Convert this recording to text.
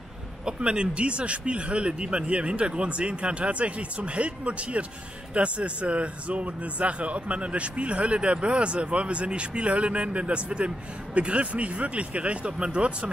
Ob man in dieser Spielhölle, die man hier im Hintergrund sehen kann, tatsächlich zum Held mutiert, das ist so eine Sache. Ob man an der Spielhölle der Börse, wollen wir sie nicht Spielhölle nennen, denn das wird dem Begriff nicht wirklich gerecht, ob man dort zum